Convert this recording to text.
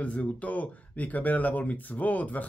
על זהותו, ויקבל עליו עול מצוות.